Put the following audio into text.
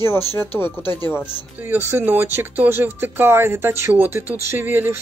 Дело святое, куда деваться. Ее сыночек тоже втыкает. Это чё ты тут шевелишь?